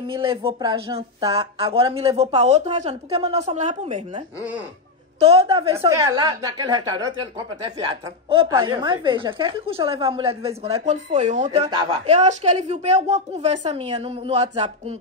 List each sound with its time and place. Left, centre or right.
0.1 s speech: right
5.2 s a woman's voice: right
8.3 s speech: centre
11.7 s a woman's voice: centre
12.2 s speech: right